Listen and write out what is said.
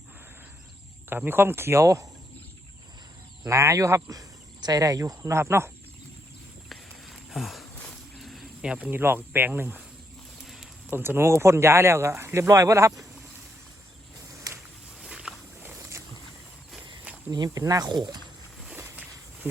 ก็มีความเขียว หนาอยู่ครับ ใส่ได้อยู่นะครับเนาะ เนี่ยเป็นนี่ลอกแปลงหนึ่ง ต้นสนุก็พ่นยาแล้วก็เรียบร้อยหมดแล้วครับ นี่เป็นหน้าโขก